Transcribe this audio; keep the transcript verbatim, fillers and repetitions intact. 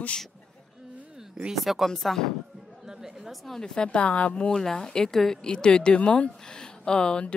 Bouche. Oui, c'est comme ça. Non, mais lorsqu'on le fait par amour là, et qu'il te demande euh, de